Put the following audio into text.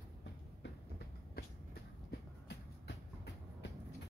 (no speech)